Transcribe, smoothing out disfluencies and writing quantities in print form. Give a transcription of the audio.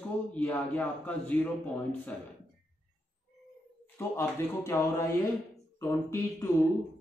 को, ये आ गया आपका 0.7। तो अब देखो क्या हो रहा है, ये 22।